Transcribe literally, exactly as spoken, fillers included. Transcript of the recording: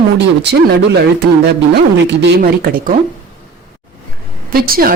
மூடியை வச்சு நடுவில் அழுத்துனீங்க அப்படின்னா உங்களுக்கு இதே மாதிரி கிடைக்கும். வச்சு.